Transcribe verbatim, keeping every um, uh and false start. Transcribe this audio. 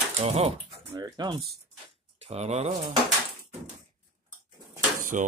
Oh, there it comes. Ta-da-da. So.